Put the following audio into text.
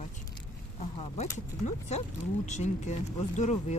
Ага, бачите, ну ця лучшеньке, оздоровила.